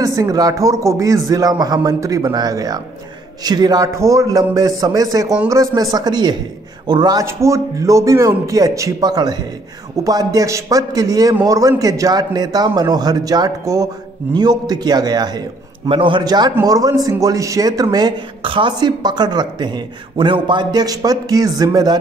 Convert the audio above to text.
सिंह राठौर को भी जिला महामंत्री बनाया गया। श्री राठौर लंबे समय से कांग्रेस में सक्रिय है और राजपूत लॉबी में उनकी अच्छी पकड़ है। उपाध्यक्ष पद के लिए मोरवन के जाट नेता मनोहर जाट को नियुक्त किया गया है। मनोहर जाट मोरवन सिंगोली क्षेत्र में खासी पकड़ रखते हैं। उन्हें उपाध्यक्ष पद की जिम्मेदारी।